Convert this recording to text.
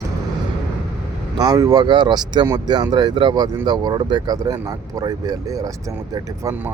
ನಾವಿವಾಗ ರಸ್ತೆ ಮಧ್ಯೆ, ಅಂದರೆ ಹೈದರಾಬಾದಿಂದ ಹೊರಡಬೇಕಾದ್ರೆ ನಾಗ್ಪುರ ಹೈವೇಯಲ್ಲಿ ರಸ್ತೆ ಮಧ್ಯೆ ಟಿಫನ್.